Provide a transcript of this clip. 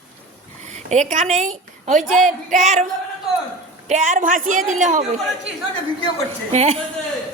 এখানেই ওই যে টায়ার টায়ার ভাসিয়ে দিলে হবে। ভিডিও করছে। হ্যাঁ।